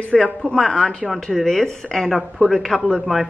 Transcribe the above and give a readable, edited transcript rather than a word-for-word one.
So I've put my auntie onto this, and I've put a couple of my